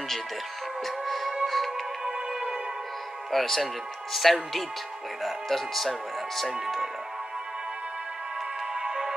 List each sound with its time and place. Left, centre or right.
0.8 s music: centre
2.0 s music: centre
3.3 s speech: centre
6.6 s music: centre
8.7 s music: centre